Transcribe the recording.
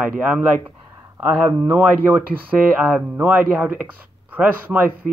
Idea. I'm like, I have no idea what to say. I have no idea how to express my feelings.